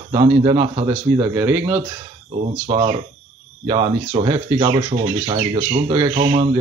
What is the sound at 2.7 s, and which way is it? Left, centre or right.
Speech, right.